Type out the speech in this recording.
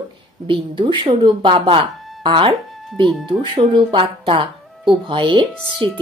বিন্দু স্বরূপ বাবা আর বিন্দু স্বরূপ আত্মা উভয়ের স্মৃতি।